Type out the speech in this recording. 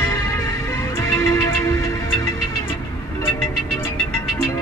(no speech)